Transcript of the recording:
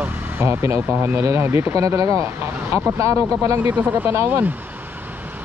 Ah, pinaupahan mo na lang. Dito ka na talaga. 4 na araw ka pa lang dito sa Catanauan.